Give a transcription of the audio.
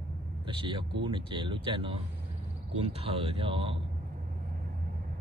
Tab sis yog kub no ces lub caij no kub nthawv thiab os.